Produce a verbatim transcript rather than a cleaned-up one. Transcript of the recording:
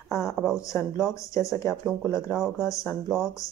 About sun blocks. जैसा कि आप लोगों को लग रहा होगा, सन ब्लॉक्स।